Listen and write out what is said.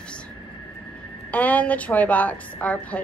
And the toy box are put